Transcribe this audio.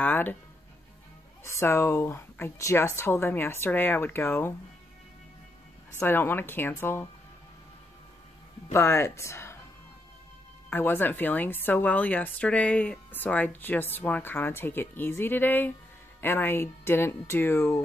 So I just told them yesterday I would go. So I don't want to cancel. But I wasn't feeling so well yesterday, so I just want to kind of take it easy today. And I didn't do